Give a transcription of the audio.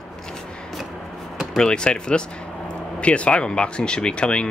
Really excited for this. PS5 unboxing should be coming